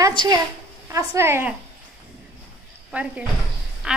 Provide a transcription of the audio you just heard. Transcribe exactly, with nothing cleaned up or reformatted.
अच्छा आसु आया। पर्खे।